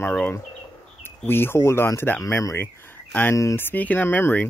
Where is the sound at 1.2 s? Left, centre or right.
Left.